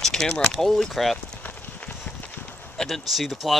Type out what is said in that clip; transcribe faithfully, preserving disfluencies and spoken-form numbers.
Camera, holy crap. I didn't see the plow.